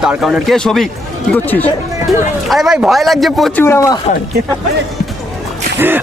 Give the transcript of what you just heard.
তার কারণে কে সবিক কি করছিস? আরে ভাই ভয় লাগছে প্রচুর আমার।